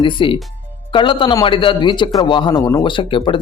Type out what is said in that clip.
ಬಂಧಿಸಿ ಕಳ್ಳತನ ಮಾಡಿದ ದ್ವಿಚಕ್ರ ವಾಹನವನ್ನು ವಶಕ್ಕೆ ಪಡೆದು.